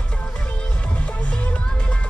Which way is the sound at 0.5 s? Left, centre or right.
Centre.